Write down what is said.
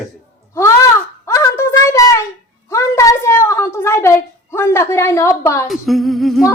হ, অহন তো যাইবাই, হন্দা হইছে, অহন তো যাইবাই, হন্দা কইরা আইনা অভ্যাস।